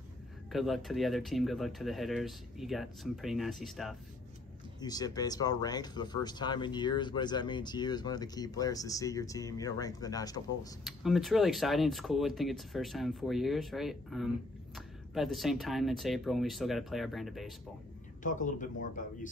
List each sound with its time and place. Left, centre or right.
0.5 s speech: centre
4.7 s speech: centre
10.8 s speech: centre
18.2 s speech: left